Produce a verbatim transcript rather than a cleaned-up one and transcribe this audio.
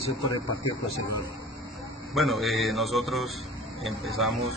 Por el Partido Conservador. Bueno, eh, nosotros empezamos.